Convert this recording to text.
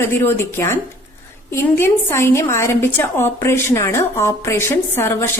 പ്രതിരോധിക്കാൻ ഇന്ത്യൻ സൈന്യം ആരംഭിച്ച ഓപ്പറേഷനാണ് ഓപ്പറേഷൻ സർവശക്തി.